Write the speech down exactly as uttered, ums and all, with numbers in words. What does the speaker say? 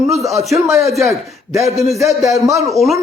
Açılmayacak, derdinize derman olun.